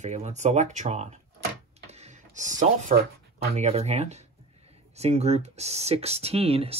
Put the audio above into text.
Valence electron. Sulfur, on the other hand, is in group 16.